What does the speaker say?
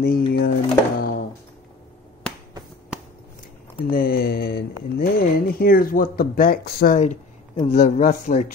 And then here's what the backside of the Rustler